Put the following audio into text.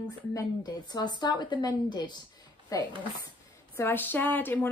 Mended. So I'll start with the mended things. So I shared in one